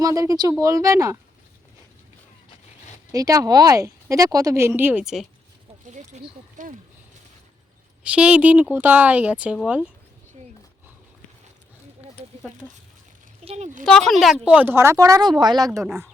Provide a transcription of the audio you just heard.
তোমাদের কিছু বলবে না? এটা হয়, এটা কত ভেন্ডি হয়েছে। সেই দিন কোথায় গেছে বল? তখন দেখ ধরা পড়ারও ভয় লাগতো না।